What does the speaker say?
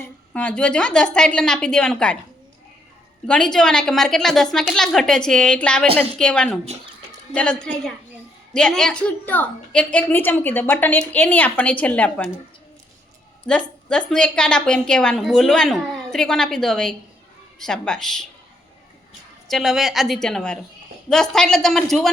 હા, જોજો હા, 10 થાય એટલે નાપી દેવાનું કાર્ડ. ગણી જોવાના કે મારે કેટલા 10માં કેટલા ઘટે છે, એટલે આવે એટલે જ કહેવાનું. ચલો. થઈ જાય. છૂટો. એક એક નીચે મૂકી દો બટન, એક એ નહીં આપવાનું, એ છેલ્લે આપવાનું. 10 10નું એક કાર્ડ આપો એમ કહેવાનું, બોલવાનું. ત્રિકોણ આપી દો હવે એક. શાબાશ. ચલો, હવે આદિત્યનો વારો. 10 થાય એટલે તમારે જોવાનું.